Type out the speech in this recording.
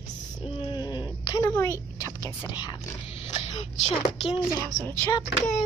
Kind of like Shopkins that I have. Shopkins, I have some Shopkins.